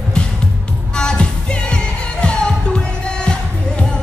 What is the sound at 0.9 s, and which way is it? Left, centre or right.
Music, centre.